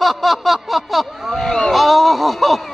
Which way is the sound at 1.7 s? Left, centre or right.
Centre.